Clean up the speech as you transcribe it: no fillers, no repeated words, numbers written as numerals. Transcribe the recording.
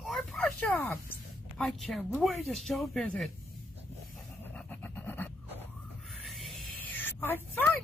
More push-ups! I can't wait to show visit. I finally.